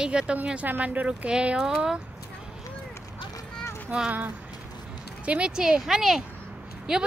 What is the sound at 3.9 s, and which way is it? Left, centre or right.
Speech, centre.